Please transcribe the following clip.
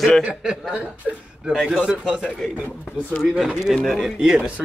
Hey, close that gate. The Serena Venus movie? Yeah, the